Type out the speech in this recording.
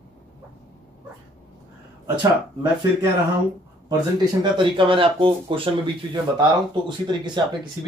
अच्छा, मैं फिर कह रहा हूं, प्रेजेंटेशन का तरीका मैंने आपको क्वेश्चन में बीच बीच में बता रहा हूं, तो उसी तरीके से आपने किसी भी।